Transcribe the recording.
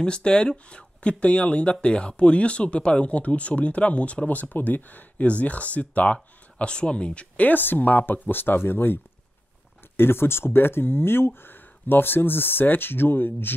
Mistério, o que tem além da Terra. Por isso, preparei um conteúdo sobre intramundos para você poder exercitar a sua mente. Esse mapa que você está vendo aí, ele foi descoberto em 1907 de